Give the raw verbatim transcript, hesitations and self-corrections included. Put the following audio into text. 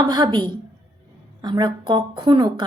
ভাবি, আমরা কখনো।